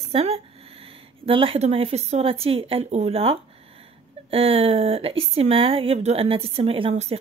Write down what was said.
السمع. إذا لاحظوا معي في الصورة الأولى الاستماع، يبدو أنها تستمع إلى موسيقى.